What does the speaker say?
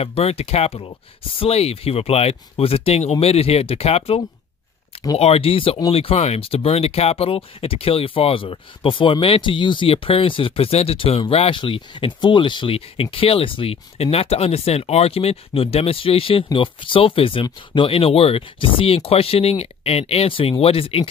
Have burnt the Capitol. Slave, he replied, was a thing omitted here at the Capitol? Or are these the only crimes, to burn the Capitol and to kill your father? But for a man to use the appearances presented to him rashly and foolishly and carelessly, and not to understand argument, nor demonstration, nor sophism, nor in a word, to see in questioning and answering what is